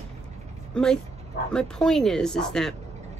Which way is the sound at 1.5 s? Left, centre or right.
Centre.